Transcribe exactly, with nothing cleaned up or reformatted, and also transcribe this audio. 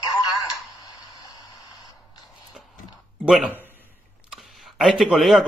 Y burlando. Bueno, a este colega.